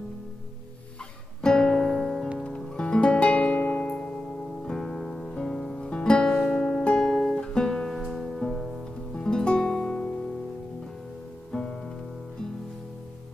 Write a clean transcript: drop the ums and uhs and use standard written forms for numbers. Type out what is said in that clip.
(no speech)